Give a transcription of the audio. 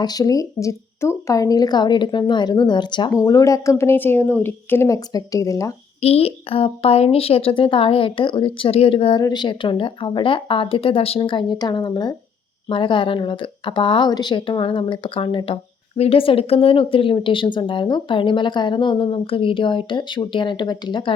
Actually Jithu പഴനിയിൽ കാവടി എടുക്കണമെന്നായിരുന്നു നേർച്ച. മോളോട് accompany ചെയ്യുമെന്ന് ഒരിക്കലും എക്സ്പെക്ട് ചെയ്തില്ല. ഈ പഴനി ക്ഷേത്രത്തിന് താഴെയായിട്ട് ഒരു ചെറിയൊരു വേറൊരു ക്ഷേത്രമുണ്ട്. അവിടെ ആദ്യത്തെ ദർശനം കഴിഞ്ഞിട്ടാണ് നമ്മൾ മല കയറാനുള്ളത്. അപ്പോൾ ആ ഒരു ക്ഷേത്രമാണ് നമ്മളിപ്പോൾ കാണുന്നത് കേട്ടോ. വീഡിയോസ് എടുക്കുന്നതിന് ഒത്തിരി ലിമിറ്റേഷൻസ് ഉണ്ടായിരുന്നു. പഴനിമല കയറുന്നതൊന്നും നമുക്ക് വീഡിയോ ആയിട്ട് ഷൂട്ട് ചെയ്യാനായിട്ട് പറ്റില്ല.